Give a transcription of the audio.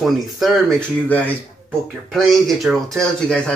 23rd. Make sure you guys book your plane, get your hotels. You guys have